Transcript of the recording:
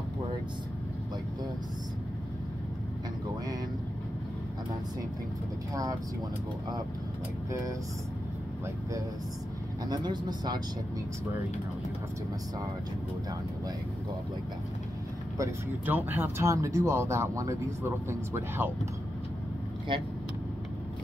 Upwards like this and go in. And then same thing for the calves. You want to go up like this, like this. And then there's massage techniques where, you know, you have to massage and go down your leg and go up like that. But if you don't have time to do all that, one of these little things would help. Okay?